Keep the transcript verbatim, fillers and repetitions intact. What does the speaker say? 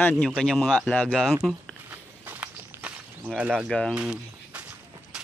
Yung kanyang mga alagang mga alagang.